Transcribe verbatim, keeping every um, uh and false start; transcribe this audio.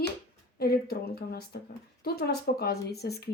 І електронка у нас така. Тут у нас показується, скільки.